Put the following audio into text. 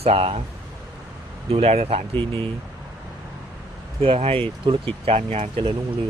ษา ดูแลสถานที่นี้ เพื่อให้ธุรกิจการงานเจริญรุ่งเรือง